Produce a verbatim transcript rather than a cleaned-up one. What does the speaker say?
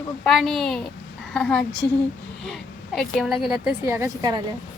पप्पा आणि आजी ए टी एमला गेल्या तर सिया कशी करायला.